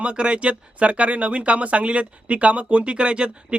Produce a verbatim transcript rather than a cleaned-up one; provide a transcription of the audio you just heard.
करायची आहेत, सरकारने नवीन कामं सांगलेली आहेत, ती कामं कोणती करायची आहेत, ती.